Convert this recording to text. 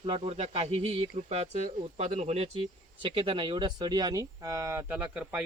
प्लॉटवरच्या काहीही एक रुपयाचं उत्पादन होण्याची शक्यता नाही, एवढ्या सडी आणि त्याला करपा.